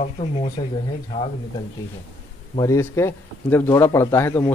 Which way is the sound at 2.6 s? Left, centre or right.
Centre.